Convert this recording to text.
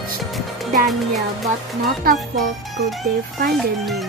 Daniel, but not a fault could they find in him.